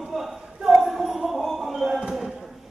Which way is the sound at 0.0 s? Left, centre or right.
Centre.